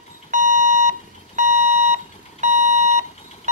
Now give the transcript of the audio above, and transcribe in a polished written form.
(no speech)